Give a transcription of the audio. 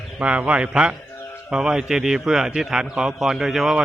มาไหว้พระ มาไหว้เจดีย์เพื่ออธิษฐานขอพรโดยเฉพาะ